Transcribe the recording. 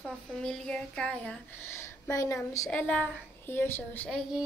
Van familie Kaya. Mijn naam is Ella, hier zo is Eggy.